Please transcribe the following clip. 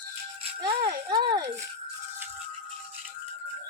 এই এই।